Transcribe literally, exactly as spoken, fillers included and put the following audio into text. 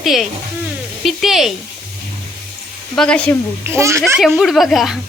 ते पिते बघा शेंबूड, ओमीचं शेंबूड बघा.